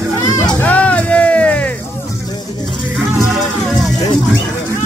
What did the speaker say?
¡Dale!